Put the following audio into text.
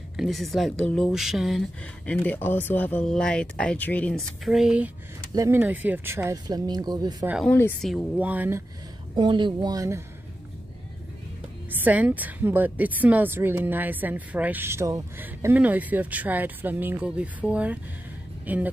And this is like the lotion, and they also have a light hydrating spray. Let me know if you have tried Flamingo before. I only see only one scent, but it smells really nice and fresh. So let me know if you have tried Flamingo before in the